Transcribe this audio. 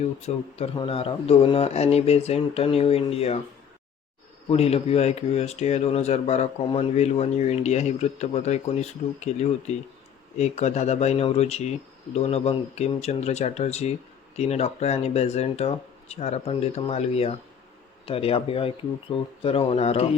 क्यूचं उत्तर होणार 2, Annie Besant, new India. पुढील PYQ STI 2012 Commonweal व न्यू इंडिया ही वृत्तपत्रे कोणी सुरू केली होती? 1, Dadabhai Naoroji. 2, Bankimchandra Chatterjee. 3, doctor Annie Besant. 4, Pandit Malaviya. तर या PYQचं उत्तर होणार.